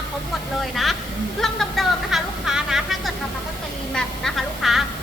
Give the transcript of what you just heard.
ครบหมดเลยนะ เครื่องเดิมๆนะคะ ลูกค้านะ ถ้าเกิดทำมาก็จะเป็น remap นะคะ ลูกค้า